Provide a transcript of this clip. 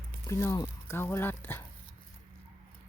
พี่น้องเกาลัด